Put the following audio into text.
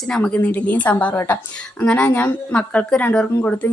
നമുക്ക് ഇന്ന് ഇഡലിയും സാമ്പാറും കേട്ടോ. അങ്ങനെ ഞാൻ മക്കൾക്ക് രണ്ടുപേർക്കും കൊടുത്തു.